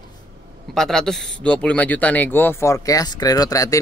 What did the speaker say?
425 juta nego, forecast, kredit rating.